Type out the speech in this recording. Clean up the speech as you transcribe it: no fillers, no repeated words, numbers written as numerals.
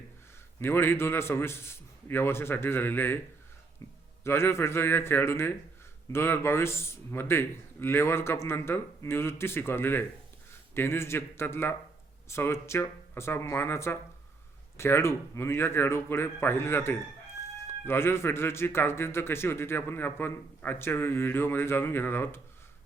निवड ही 2026 या वर्षासाठी झालेली आहे. रॉजर फेडरर या खेळाडूने 2022मध्ये लेव्हर कपनंतर निवृत्ती स्वीकारलेली आहे. टेनिस जगतातला सर्वोच्च असा मानाचा खेळाडू म्हणून या खेळाडूकडे पाहिले जाते. रॉजर फेडररची कारकीर्द कशी होती ते आपण आजच्या व्हिडिओमध्ये जाणून घेणार आहोत.